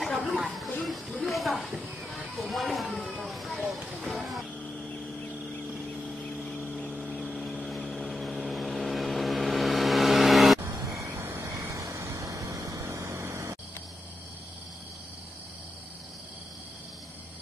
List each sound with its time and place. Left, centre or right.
0.3 s music: centre
1.7 s a sound: centre
4.1 s vehicle: centre
7.0 s vehicle: centre
11.1 s vehicle: right
12.9 s a sound: right